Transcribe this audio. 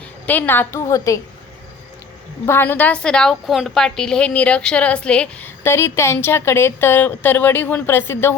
ते नातू होते. भानुदासराव खोंड पाटील हे निरक्षर असले तरी त्यांच्याकडे तरवडीहून प्रसिद्ध.